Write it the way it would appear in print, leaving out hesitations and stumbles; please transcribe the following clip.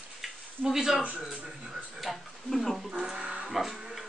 Mówi, że... Tak. No. Masz.